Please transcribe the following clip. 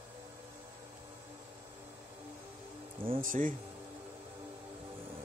Yeah, see?